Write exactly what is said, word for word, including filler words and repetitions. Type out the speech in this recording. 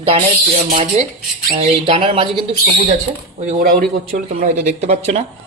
ডানের মাঝে, এই ডানার মাঝে কিন্তু সবুজ আছে, ওই ওড়াউড়ি করছে বলে তোমরা হয়তো দেখতে পাচ্ছ না।